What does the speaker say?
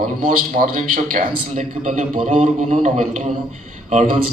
Almost morning show cancel ಲೆಕ್ಕದಲ್ಲೇ ಬರೋವರೆಗೂ ನಾವೆಲ್ಲರೂ hurdles.